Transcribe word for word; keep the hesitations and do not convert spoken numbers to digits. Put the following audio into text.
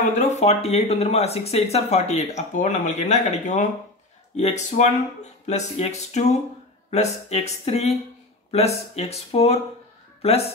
வந்துடும்? Forty eight வந்துருமா? Six eight are forty eight. அப்போது நம்மளுக்கு என்ன கிடைக்கும்? X one plus X two plus X three plus X four plus.